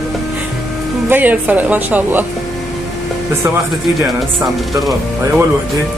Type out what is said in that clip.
مبين الفرق ما شاء الله. لسه ما أخذت ايدي، أنا لسه عم بتدرب، هاي أول وحده.